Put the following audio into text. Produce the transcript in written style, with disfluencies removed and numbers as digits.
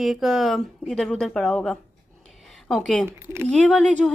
एक इधर उधर पड़ा होगा। ओके, ये वाले जो।